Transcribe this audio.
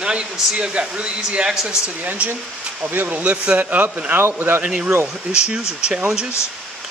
Now you can see I've got really easy access to the engine. I'll be able to lift that up and out without any real issues or challenges.